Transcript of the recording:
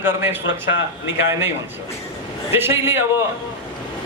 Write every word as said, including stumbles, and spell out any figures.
गर्ने सुरक्षा निकाय नै हुन्छ। त्यसैले अब।